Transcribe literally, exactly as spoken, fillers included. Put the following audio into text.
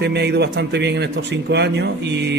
Me ha ido bastante bien en estos cinco años y.